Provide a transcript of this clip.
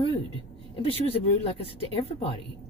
Rude. But she was rude, like I said, to everybody.